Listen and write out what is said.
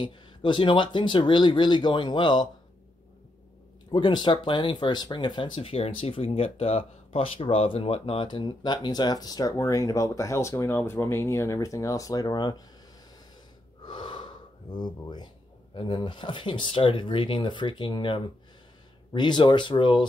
Goes, you know what? Things are really, really going well. We're going to start planning for a spring offensive here and see if we can get Proskurov and whatnot. And that means I have to start worrying about what the hell's going on with Romania and everything else later on. Oh boy. And then I haven't even started reading the freaking resource rules.